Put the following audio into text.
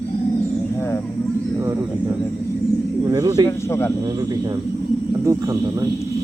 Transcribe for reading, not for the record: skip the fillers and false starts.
হ্যাঁ, আমি রুটি। ও, রুটি খান। মানে রুটি সকালে। হ্যাঁ, রুটি খান আর দুধ খান তো না?